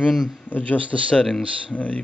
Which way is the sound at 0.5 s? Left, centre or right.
Left.